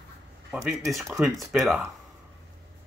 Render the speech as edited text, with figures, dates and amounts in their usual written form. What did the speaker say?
I think this crimps better.